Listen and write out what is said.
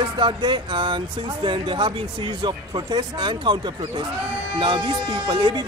That day, and since then there have been series of protests and counter-protests. Now these people,